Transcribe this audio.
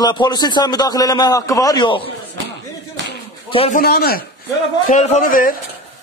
Polisin sən müdaxilə eləməyə haqqı var, yox. Telefon hanı? Telefonu ver.